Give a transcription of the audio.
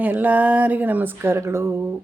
ಎಲ್ಲರಿಗೂ ನಮಸ್ಕಾರಗಳು.